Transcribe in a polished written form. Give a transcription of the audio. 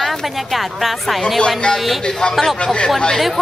บรรยากาศปราศรัยในวันนี้ ตลบอบอวลไปด้วย